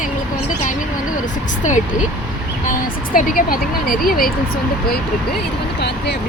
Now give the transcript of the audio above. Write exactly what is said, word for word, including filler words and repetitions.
எங்களுக்கு வந்து டைமிங் வந்து ஒரு six thirty. Six தேர்ட்டிக்கே பார்த்தீங்கன்னா நிறைய வெஹிக்கிள்ஸ் வந்து போயிட்டுருக்கு. இது வந்து பாத்வே.